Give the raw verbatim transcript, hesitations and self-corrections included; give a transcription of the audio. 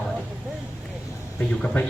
ไปอยู่กับพระ